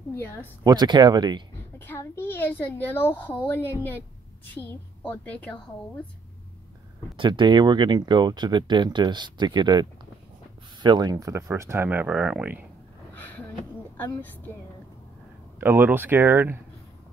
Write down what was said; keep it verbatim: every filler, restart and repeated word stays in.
Yes. What's a cavity? A cavity is a little hole in your teeth or bigger holes. Today we're gonna go to the dentist to get a filling for the first time ever, aren't we? I'm scared. A little scared?